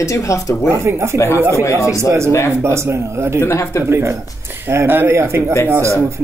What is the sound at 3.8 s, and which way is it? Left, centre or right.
Speech, right.